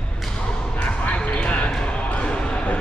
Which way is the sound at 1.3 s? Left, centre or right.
Left.